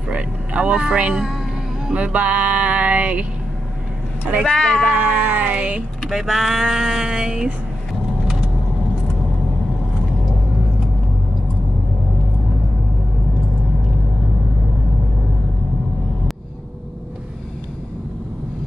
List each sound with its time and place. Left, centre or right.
0.1 s music: right
4.4 s speech: centre
4.9 s a sound: right
6.0 s speech: centre